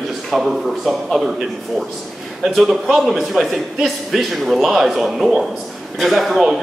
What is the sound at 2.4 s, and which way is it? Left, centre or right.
Speech, centre.